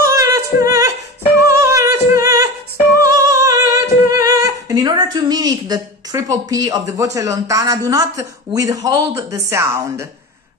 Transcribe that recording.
And in order to mimic the triple P of the voce lontana, do not withhold the sound.